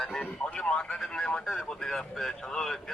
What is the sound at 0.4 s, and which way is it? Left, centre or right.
A man's voice, left.